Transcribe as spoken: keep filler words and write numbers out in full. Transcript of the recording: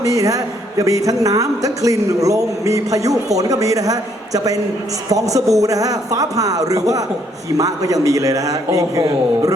มีนะฮะจะมีทั้งน้ำทั้งคลินลม มีพายุฝนก็มีนะฮะ จะเป็นฟองสบู่นะฮะ ฟ้าผ่าหรือว่าหิมะก็ยังมีเลยนะฮะ โอ้โห นี่คือ